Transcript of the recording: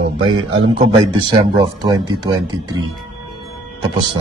Alam ko by December of 2023, tapos na.